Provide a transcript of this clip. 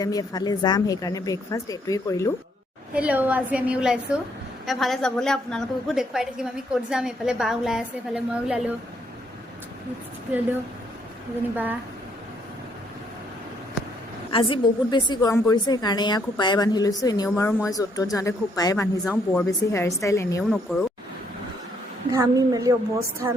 আমি এফালে যাম, সেইকাৰণে ব্ৰেকফাষ্ট এইটোৱে কৰিলোঁ। হেল্ল', আজি আমি ওলাইছোঁ এফালে যাবলৈ। আপোনালোককো দেখুৱাই থাকিম আমি ক'ত যাম। এইফালে বা ওলাই আছে, এইফালে মই ওলালোঁ, লিপষ্টিক ল'লোঁ, এজনী বা। আজি বহুত বেছি গৰম পৰিছে, সেইকাৰণে এয়া খোপাই বান্ধি লৈছোঁ। এনেও বাৰু মই য'ত ত'ত যাওঁতে খোপাই বান্ধি যাওঁ, বৰ বেছি হেয়াৰ ষ্টাইল এনেও নকৰোঁ। ঘামি মেলি অৱস্থা।